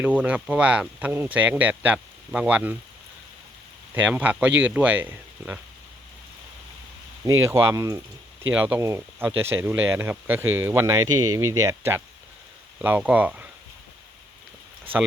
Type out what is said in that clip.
รู้นะครับ เพราะว่าทั้งแสงแดดจัดบางวัน แถมผักก็ยืดด้วยนะ นี่คือความที่เราต้องเอาใจใส่ดูแลนะครับ ก็คือวันไหนที่มีแดดจัด เราก็ ส